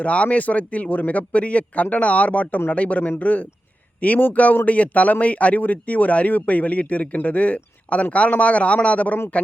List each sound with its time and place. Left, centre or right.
0.0 s speech: left